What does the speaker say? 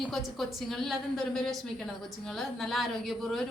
കൊച്ചുങ്ങളില്ലാതെ എന്തോരം പേര് വിഷമിക്കണത്. കൊച്ചുങ്ങൾ നല്ല ആരോഗ്യപൂർവ്വം.